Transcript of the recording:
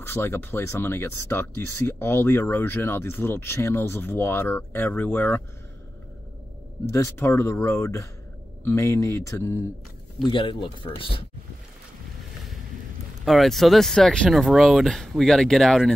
Looks like a place I'm gonna get stuck. Do you see all the erosion, all these little channels of water everywhere? This part of the road may need to, we gotta look first. All right, so this section of road, we gotta get out and